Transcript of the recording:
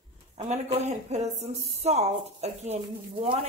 I'm going to go ahead and put in some salt. Again, you want